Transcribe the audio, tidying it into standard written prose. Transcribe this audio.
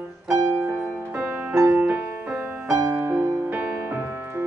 (no speech)